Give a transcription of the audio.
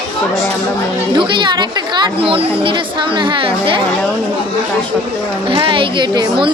এবারে আমরা মন্দিরে ঢুকে যে আর একটা কাঠ মন্দিরের সামনে, হ্যাঁ, ক্যামেরা অ্যালাউ নেই, কিন্তু তা সত্ত্বেও আমি হ্যাঁ, এই গেটে।